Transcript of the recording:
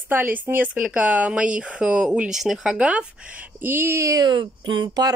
Остались несколько моих уличных агав и пару.